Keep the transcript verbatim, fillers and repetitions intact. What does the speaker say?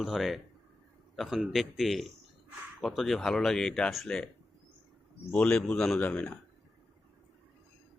ধরে তখন দেখতে কত যে ভালো লাগে, এটা আসলে বলে বোঝানো যাবে না।